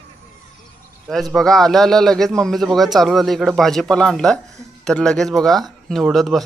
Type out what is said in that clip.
Guys बघा, आल्या आल्या लगेच मम्मीचं बघा चालू झालं. इकडे भाजीपाला आणला तर लगेच बघा निवडत बस.